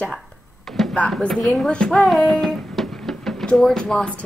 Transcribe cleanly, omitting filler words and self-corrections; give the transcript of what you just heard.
Step. That was the English way. George lost